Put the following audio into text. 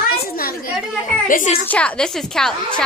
This is not a good video. This is Cal. This is Cal.